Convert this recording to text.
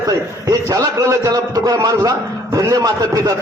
हे ज्याला कळलं त्याला तुकाराम माणूस धन्य माता पिता.